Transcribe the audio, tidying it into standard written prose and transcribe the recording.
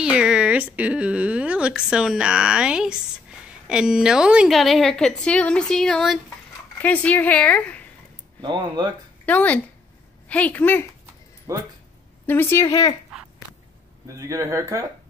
Yours. Ooh, looks so nice. And Nolan got a haircut too. Let me see, Nolan. Can I see your hair? Nolan, look. Nolan. Hey, come here. Look. Let me see your hair. Did you get a haircut?